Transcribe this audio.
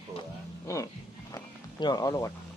ยอดเอาโลด